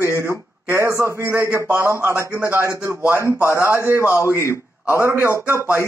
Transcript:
പേരും KSFEയിലേക്ക് പണം അടയ്ക്കുന്ന കാര്യത്തിൽ വൻ പരാജയമാവുകയും അവരുടെയൊക്കെ പൈസ